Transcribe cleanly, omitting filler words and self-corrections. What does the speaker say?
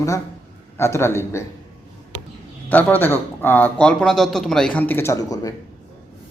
তোমরা এতটা লিখবে। তারপরে দেখো, কল্পনা দত্ত তোমরা এখান থেকে চালু করবে।